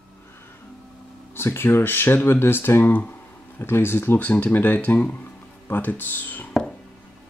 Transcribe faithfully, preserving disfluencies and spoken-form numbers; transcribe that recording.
Secure shed with this thing. At least it looks intimidating, but it's